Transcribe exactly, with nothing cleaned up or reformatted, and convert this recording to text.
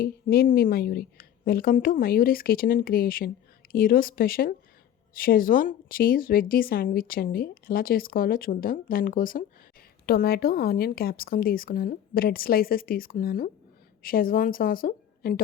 నేను మీ Mayuri. Welcome to Mayuri's Kitchen and Creation. ఈరోజు special Schezwan cheese veggie sandwich అండి. ఎలా చేసుకోవాలో చూద్దాం. దానికోసం tomato, onion, capsicum తీసుకున్నాను. బ్రెడ్ స్లైసెస్ తీసుకున్నాను. Schezwan sauce and.